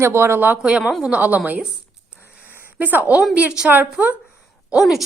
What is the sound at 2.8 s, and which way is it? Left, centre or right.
A woman's voice, right.